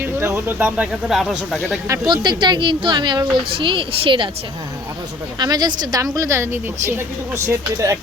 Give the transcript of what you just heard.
এটা হলো দাম রাখা যাবে 1800 টাকা। এটা আর প্রত্যেকটার কিন্তু আমি আবার বলছি শেড আছে। হ্যাঁ, 1800 টাকা। আমরা জাস্ট দামগুলো জানিয়ে দিচ্ছি। এটা কিন্তু কোনো শেড, এটা।